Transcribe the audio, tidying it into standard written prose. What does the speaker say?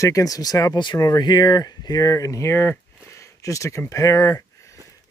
Taking some samples from over here, here, and here, just to compare.